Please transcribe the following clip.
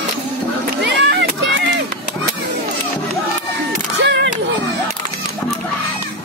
Piráti! Červený.